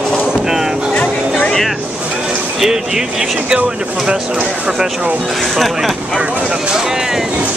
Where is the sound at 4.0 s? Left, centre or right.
Right.